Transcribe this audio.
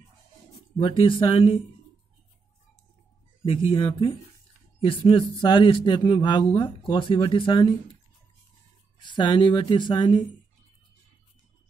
बटे साइन ए। देखिए यहाँ पे इसमें सारे स्टेप में भाग होगा, कॉस ए बटे साइन ए, साइन ए बटे साइन ए।